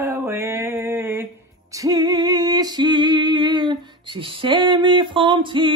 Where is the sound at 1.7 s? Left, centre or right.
Centre.